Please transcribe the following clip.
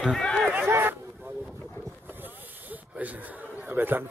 Weiß nicht. Aber dann.